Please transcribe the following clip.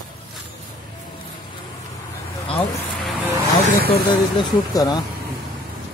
हांव कितें करता तितलें शूट कर. आं.